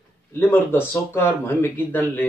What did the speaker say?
لمرضى السكر، مهم جدا.